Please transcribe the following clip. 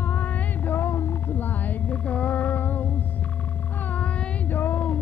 I don't like the girls. I don't.